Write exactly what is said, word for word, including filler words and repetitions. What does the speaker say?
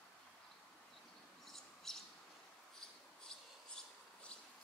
(no speech)